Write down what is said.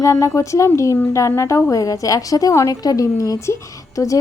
রান্না করছিলাম, ডিম রান্নাটাও হয়ে গেছে। একসাথে অনেকটা ডিম নিয়েছি। তো যে।